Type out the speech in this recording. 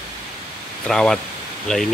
Terawat. Nah, ini.